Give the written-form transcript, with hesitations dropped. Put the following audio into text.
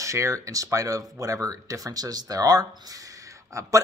share in spite of whatever differences there are. But